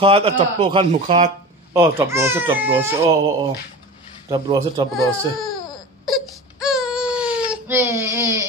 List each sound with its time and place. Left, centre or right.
0.0 s a man's voice: centre
1.7 s speech: centre
4.3 s speech: centre
4.9 s speech: centre
6.0 s crying: centre